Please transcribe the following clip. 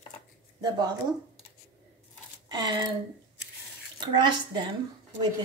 The bottle and crush them with